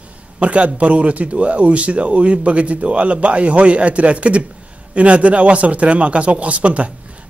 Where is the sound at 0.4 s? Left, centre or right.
Right.